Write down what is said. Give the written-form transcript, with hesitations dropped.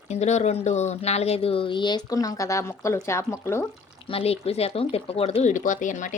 ఇందులో 2, 4, 5 వేసుకున్నాం కదా ముక్కలు, చేప ముక్కలు. మళ్ళీ ఎక్కువ శాతం తిప్పకూడదు, విడిపోతాయి అన్నమాట.